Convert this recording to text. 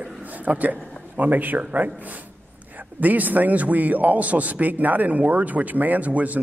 Okay, I want to make sure, right? These things we also speak, not in words which man's wisdom